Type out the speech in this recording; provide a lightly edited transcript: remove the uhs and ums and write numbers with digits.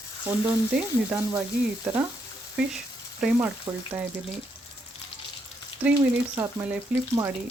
ಒಂದೊಂದೇ ನಿಧಾನವಾಗಿ ಈ ಥರ ಫಿಶ್ ಫ್ರೈ ಮಾಡ್ಕೊಳ್ತಾ ಇದ್ದೀನಿ. 3 ಮಿನಿಟ್ಸ್ ಆದಮೇಲೆ ಫ್ಲಿಪ್ ಮಾಡಿ.